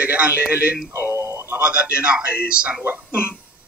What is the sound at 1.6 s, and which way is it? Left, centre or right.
Speech, right.